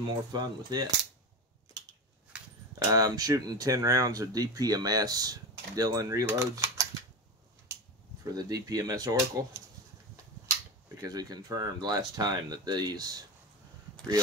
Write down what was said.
More fun with it. I'm shooting 10 rounds of DPMS Dillon reloads for the DPMS Oracle, because we confirmed last time that these